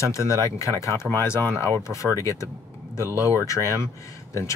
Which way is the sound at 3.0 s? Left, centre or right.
Right.